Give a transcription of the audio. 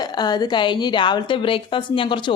അത് കഴിഞ്ഞ് രാവിലത്തെ ബ്രേക്ക്ഫാസ്റ്റ് ഞാൻ കുറച്ച്.